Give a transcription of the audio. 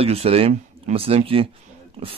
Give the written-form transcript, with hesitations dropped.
Göstereyim. Mesela ki.